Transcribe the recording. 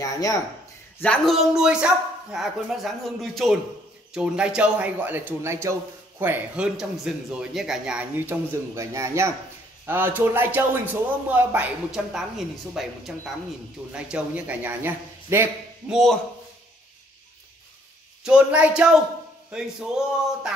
Nhà nhá. Dáng hương đuôi sóc, quên mất, dáng hương đuôi chồn, chồn Lai Châu hay gọi là chồn Lai Châu, khỏe hơn trong rừng rồi nhé cả nhà, như trong rừng của cả nhà nhá. Chồn Lai Châu hình số 7 180.000, hình số 7 180.000, chồn Lai Châu nhé cả nhà nhá. Đẹp, mua. Chồn Lai Châu hình số 8.